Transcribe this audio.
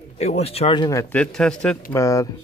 It was charging, I did test it, but